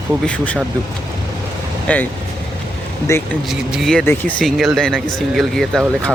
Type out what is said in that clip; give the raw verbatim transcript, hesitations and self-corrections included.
খুবই সুস্বাদু। এই দেখ, গিয়ে দেখি সিঙ্গেল দেয় নাকি, সিঙ্গেল গিয়ে তাহলে খাবো।